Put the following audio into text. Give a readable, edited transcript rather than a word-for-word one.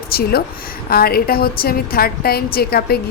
ছিল। আর এটা হচ্ছে আমি third time check আপে।